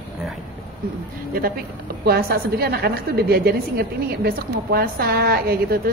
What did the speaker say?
Ya. Ya tapi puasa sendiri anak-anak tuh udah diajarin sih, ngerti nih besok mau puasa kayak gitu. Terus.